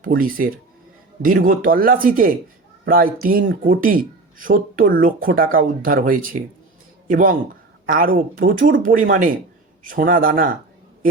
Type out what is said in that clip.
পুলিশের। দীর্ঘ তল্লাশিতে প্রায় 3 কোটি 70 লক্ষ টাকা উদ্ধার হয়েছে এবং আরও প্রচুর পরিমাণে সোনাদানা।